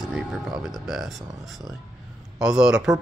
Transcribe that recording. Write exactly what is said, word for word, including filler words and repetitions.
Reaper probably the best, honestly. Although the purple.